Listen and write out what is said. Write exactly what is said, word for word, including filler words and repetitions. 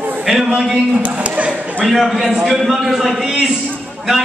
In a mugging, when you're up against good muggers like these,